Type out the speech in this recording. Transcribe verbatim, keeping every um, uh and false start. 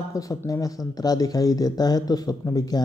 आपको सपने में संतरा दिखाई देता है तो स्वप्न विज्ञान।